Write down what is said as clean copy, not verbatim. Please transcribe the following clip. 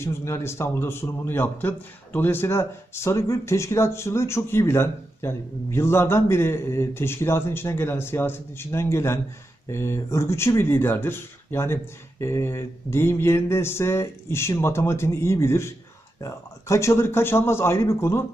Geçtiğimiz günlerde İstanbul'da sunumunu yaptı. Dolayısıyla Sarıgül teşkilatçılığı çok iyi bilen, yani yıllardan beri teşkilatın içinden gelen, siyasetin içinden gelen örgütçü bir liderdir. Yani deyim yerindeyse işin matematiğini iyi bilir. Kaç alır kaç almaz ayrı bir konu.